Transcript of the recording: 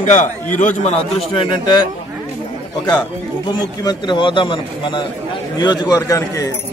ఈ రోజు మన అదృష్టం ఏంటంటే ఒక ఉప ముఖ్యమంత్రి హోదా మన నియోజకవర్గానికి.